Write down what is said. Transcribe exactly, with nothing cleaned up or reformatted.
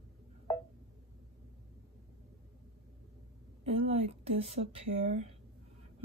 It like disappear.